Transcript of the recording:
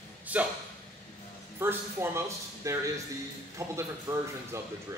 So, first and foremost, there is the couple different versions of the drill.